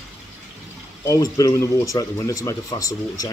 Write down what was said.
I was billowing the water out the window to make a faster water change.